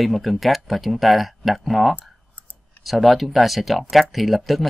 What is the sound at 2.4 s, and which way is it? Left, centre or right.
Clicking, left.